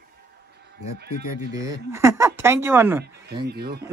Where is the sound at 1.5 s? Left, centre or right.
Centre.